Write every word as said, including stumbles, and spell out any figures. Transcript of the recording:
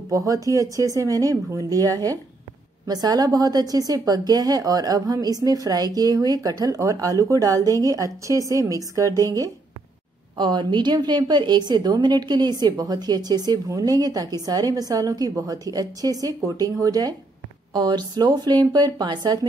बहुत ही अच्छे से मैंने भून लिया है। मसाला बहुत अच्छे से पक गया है और अब हम इसमें फ्राई किए हुए कटहल और आलू को डाल देंगे, अच्छे से मिक्स कर देंगे और मीडियम फ्लेम पर एक से दो मिनट के लिए इसे बहुत ही अच्छे से भून लेंगे ताकि सारे मसालों की बहुत ही अच्छे से कोटिंग हो जाए। और स्लो फ्लेम पर पाँच सात।